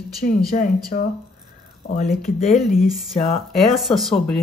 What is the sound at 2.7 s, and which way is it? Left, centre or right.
Speech, centre.